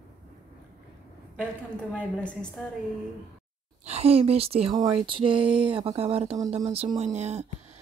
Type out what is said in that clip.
Welcome to my blessing story. Hey bestie, how are you today? Apa kabar teman-teman semuanya?